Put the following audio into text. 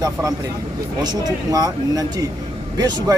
Faranpere. O su tu kunŋa nanti be su ga